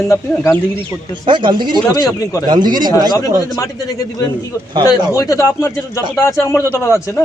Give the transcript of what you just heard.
আপনি গান্ধীগিরি করতেছেন। হ্যাঁ, গান্ধীগিরি করছি। ওভাবেই আপনি করেন। গান্ধীগিরি করছি। আপনি বলছেন যে মাটিতে রেখে দিবেন কি বইটা তো আপনার যে যতটা আছে আমার যতটা আছে না।